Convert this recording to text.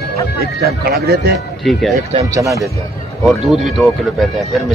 एक टाइम कणक देते हैं, ठीक है, एक टाइम चना देते हैं और दूध भी 2 किलो पीते हैं। फिर।